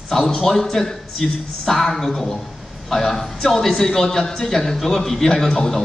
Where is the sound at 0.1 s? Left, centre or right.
Centre.